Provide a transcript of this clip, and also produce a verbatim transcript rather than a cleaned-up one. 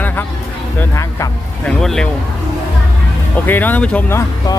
นะครับ เดินทางกลับอย่างรวดเร็ว โอเคเนาะท่านผู้ชมเนาะก็